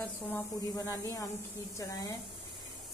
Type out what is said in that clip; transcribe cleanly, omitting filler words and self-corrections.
सोमा पूरी बना ली, हम खीर चढ़ाए हैं।